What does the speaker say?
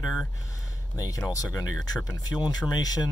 And then you can also go into your trip and fuel information.